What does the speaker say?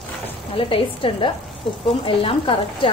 നല്ല ടേസ്റ്റ് ഉണ്ട്. ഉപ്പും എല്ലാം കറക്റ്റാണ്.